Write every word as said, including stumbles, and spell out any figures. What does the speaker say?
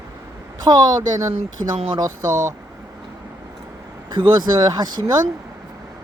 털어내는 기능으로서 그것을 하시면.